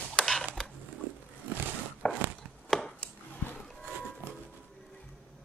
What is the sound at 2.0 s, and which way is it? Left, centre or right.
Walk, centre.